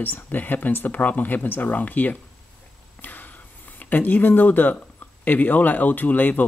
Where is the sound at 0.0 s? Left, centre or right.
Left.